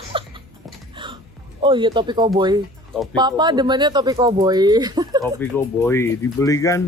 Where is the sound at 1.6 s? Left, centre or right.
Centre.